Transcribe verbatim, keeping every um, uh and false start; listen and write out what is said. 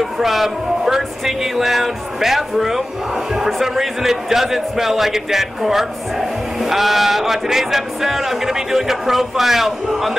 From Bert's Tiki Lounge bathroom. For some reason, it doesn't smell like a dead corpse. Uh, on today's episode, I'm going to be doing a profile on the